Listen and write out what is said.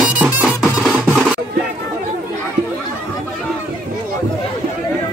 (no speech)